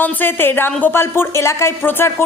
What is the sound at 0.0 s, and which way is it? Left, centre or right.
A woman's voice, left.